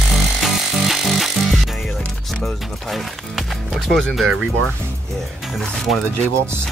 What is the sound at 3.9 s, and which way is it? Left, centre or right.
Speech, centre.